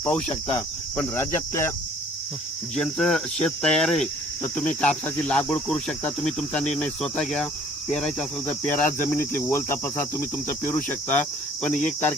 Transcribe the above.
पाहू शकता. पण राज्यातल्या ज्यांचं शेत तयार आहे तर तुम्ही कापसाची लागवड करू शकता. तुम्ही तुमचा निर्णय स्वतः घ्या. पेरायचा असेल तर पेरा, जमिनीतली ओल तपासा, तुम्ही तुमचं पेरू शकता. पण 1 तारखे.